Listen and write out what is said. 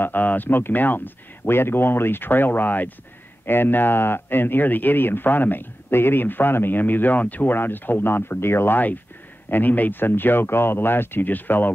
Smoky Mountains. We had to go on one of these trail rides, and here the idiot in front of me. I mean, he was on tour, and I'm just holding on for dear life. And he made some joke, oh, the last two just fell over.